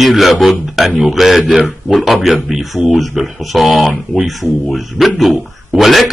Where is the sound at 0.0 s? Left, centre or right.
Centre.